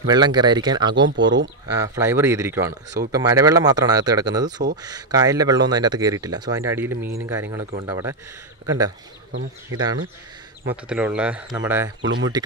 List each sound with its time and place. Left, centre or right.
0.1 s speech: centre
1.0 s speech: right
1.8 s speech: centre
6.9 s speech: right
7.2 s speech: centre
10.7 s speech: centre